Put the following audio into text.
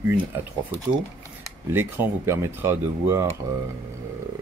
Une à trois photos. L'écran vous permettra de voir.